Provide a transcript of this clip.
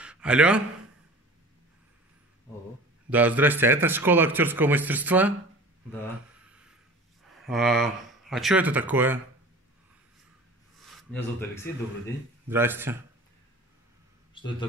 Алло? Алло. Да, здрасте. А это школа актерского мастерства? Да. А что это такое? Меня зовут Алексей, добрый день. Здрасте. Что это?